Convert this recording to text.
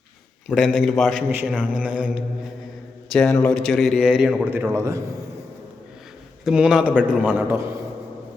ഇവിടെ എന്തെങ്കിലും washing machine അങ്ങനെ ഏതെങ്കിലും ചെയ്യാനുള്ള ഒരു ചെറിയൊരു ഏരിയയാണ് കൊടുത്തിട്ടുള്ളത്. ഇത് മൂന്നാമത്തെ ബെഡ്റൂമാണ് കേട്ടോ.